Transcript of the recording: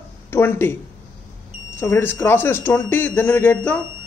20. So when it crosses 20, then we get the